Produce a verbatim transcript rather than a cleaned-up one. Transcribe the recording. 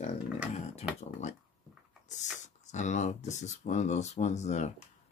That in there in terms of lights. I don't know if this is one of those ones that are.